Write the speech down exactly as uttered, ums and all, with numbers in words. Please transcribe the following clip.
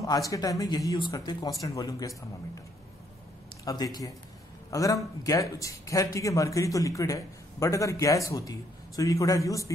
आज के टाइम में यही यूज करते हैं constant volume gas thermometer. अब देखिए, अगर हम गैस, खैर ठीक है, मर्करी तो लिक्विड है, बट अगर गैस होती, so we could have use।